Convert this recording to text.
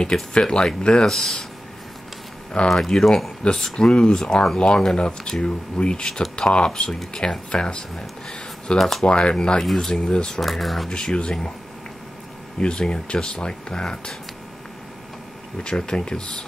Make it fit like this, the screws aren't long enough to reach the top, so you can't fasten it. So that's why I'm not using this right here. I'm just using it just like that, which I think is